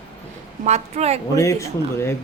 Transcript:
মাত্র 1 ভরি 3 আনা। অনেক সুন্দর, এক।